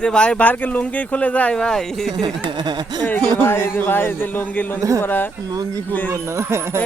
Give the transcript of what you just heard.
যে ভাই, ভাইকে লুঙ্গি খুলে যায় ভাই। এই যে ভাই, এই যে ভাই, এই যে লুঙ্গি লুঙ্গি পরা। লুঙ্গি খুলবেন না।